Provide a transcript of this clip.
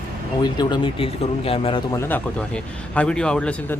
होईल तेवढं मी टिल्ट करून कॅमेरा तुम्हाला दाखवतो आहे. हा व्हिडिओ आवडला असेल तर.